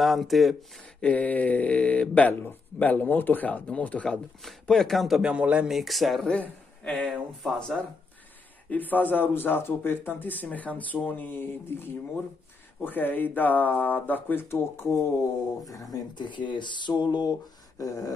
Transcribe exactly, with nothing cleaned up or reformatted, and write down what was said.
Eh, bello, bello, molto caldo, molto caldo. Poi accanto abbiamo l'M X R, è un phaser, il phaser usato per tantissime canzoni di Gilmour, ok, da, da quel tocco veramente che solo eh,